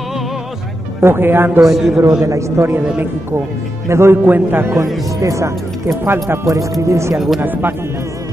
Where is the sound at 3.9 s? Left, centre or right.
Right.